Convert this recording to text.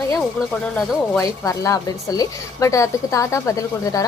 ஏன் உங்களுக்கு கொண்டு வந்ததும் உன் ஒய்ஃப் வரல அப்படின்னு சொல்லி. பட் அதுக்கு தாத்தா பதில் கொடுத்துட்டாரு.